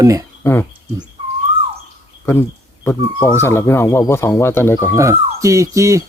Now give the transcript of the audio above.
เนี่ย เออ เพิ่นบอกซั่นล่ะพี่น้อง ว่าบ่ท่องว่าจังได๋ก่อน เออ จี จี